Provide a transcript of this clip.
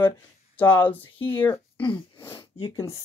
Dolls here. You can